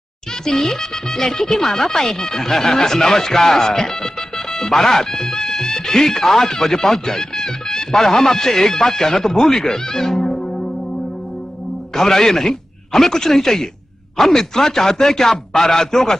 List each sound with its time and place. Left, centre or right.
0.5 s speech: centre
5.3 s speech: left
11.9 s speech: centre